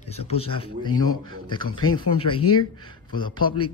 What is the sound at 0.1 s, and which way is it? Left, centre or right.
Speech, centre.